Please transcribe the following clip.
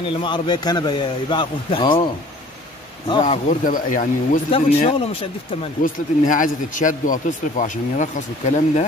اللي معاه عربية كنبة يبيعها خردة. يبيعها خرده بقى، يعني وصلت ان بتاخد شغل ومش هتجيب ثمنها. وصلت انها عايزه تتشد وهتصرف عشان يرخص والكلام ده.